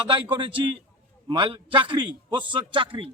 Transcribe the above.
আদায় করেছি চাকরি, পোষ্যর চাকরি।